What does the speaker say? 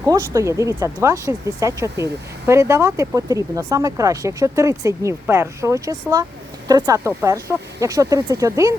Коштує, дивіться, 2,64. Передавати потрібно саме краще, якщо 30 днів першого числа, 31-го, якщо 31.